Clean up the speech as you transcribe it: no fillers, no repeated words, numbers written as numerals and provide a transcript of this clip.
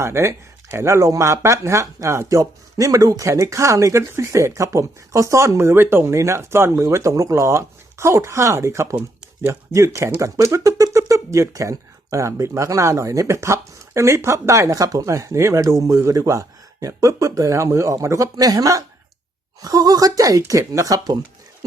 นี่แขนแล้วลงมาแป๊บนะฮะจบนี่มาดูแขนในข้างนี้ก็พิเศษครับผมเขาซ่อนมือไว้ตรงนี้นะซ่อนมือไว้ตรงลูกล้อเข้าท่าดีครับผมเดี๋ยวยืดแขนก่อนปึ๊บปึ๊บปึ๊บปึ๊บปึ๊บยืดแขน บิดมาข้างหน้าหน่อยนี่ไปพับตรงนี้พับได้นะครับผมนี่มาดูมือกันดีกว่าเนี่ยปึ๊บปึ๊บเลยนะมือออกมาดูครับเนี่ยเห็นไหม เขาเข้าใจเก็บนะครับผม